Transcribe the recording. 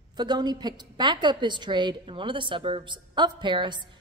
Figoni picked back up his trade in one of the suburbs of Paris.